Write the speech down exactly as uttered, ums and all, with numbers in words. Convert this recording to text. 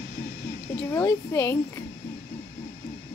Did you really think?